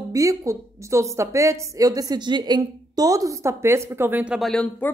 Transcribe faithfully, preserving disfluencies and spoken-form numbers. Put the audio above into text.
O bico de todos os tapetes, eu decidi em todos os tapetes, porque eu venho trabalhando por